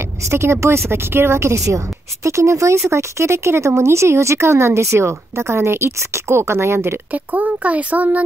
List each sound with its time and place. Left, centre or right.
0.3 s speech: right
7.1 s speech: right